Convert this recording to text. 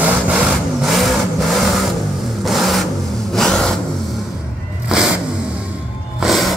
(no speech)